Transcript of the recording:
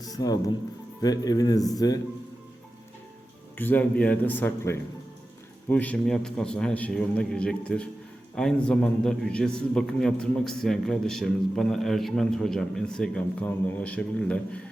Alın ve evinizde güzel bir yerde saklayın. Bu işlemi yaptıktan sonra her şey yoluna girecektir. Aynı zamanda ücretsiz bakım yaptırmak isteyen kardeşlerimiz bana Ercüment Hocam Instagram kanalına ulaşabilirler.